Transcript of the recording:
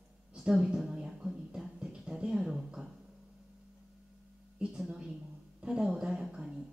人々の役に立ってきたであろうか。いつの日もただ穏やかに。